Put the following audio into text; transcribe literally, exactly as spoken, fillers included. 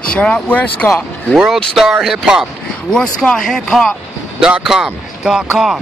Shout out where, Scott? World Star Hip Hop. World Star Hip Hop. Dot com. Dot com.